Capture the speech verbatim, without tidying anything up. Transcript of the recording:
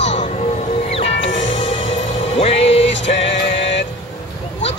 Wastehead. What?